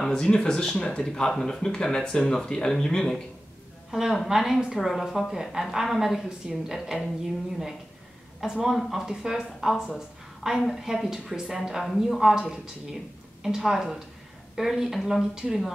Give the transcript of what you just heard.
I'm a senior physician at the Department of Nuclear Medicine of the LMU Munich. Hello, my name is Carola Focke and I'm a medical student at LMU Munich. As one of the first authors, I am happy to present our new article to you, entitled Early and Longitudinal